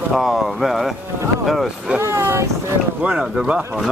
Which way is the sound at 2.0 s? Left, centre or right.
Right.